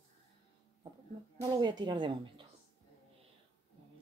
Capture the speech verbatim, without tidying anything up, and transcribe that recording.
No, no lo voy a tirar de momento.